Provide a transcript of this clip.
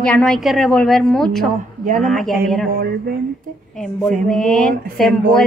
Ya no hay que revolver mucho. No, ya nada más envolvente. Envolvente. Se envuelve.